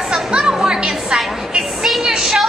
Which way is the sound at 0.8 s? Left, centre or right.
Right.